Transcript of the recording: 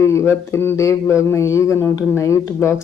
ಇವತ್ತಿನ ಡೇ ಬ್ಲಾಗ್ನ ಈಗ ನೋಡ್ರಿ, ನೈಟ್ ಬ್ಲಾಗ್.